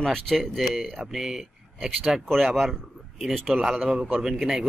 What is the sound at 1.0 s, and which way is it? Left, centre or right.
Speech, centre.